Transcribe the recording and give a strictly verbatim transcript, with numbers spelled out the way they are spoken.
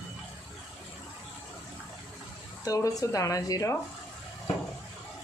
थोडंसं धाणा जिरं.